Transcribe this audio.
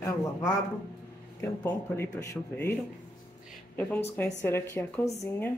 É o lavabo, tem um ponto ali para chuveiro. Já vamos conhecer aqui a cozinha.